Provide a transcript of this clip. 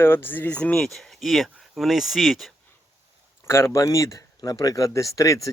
От візьміть і внесіть карбамід, наприклад, десь 30.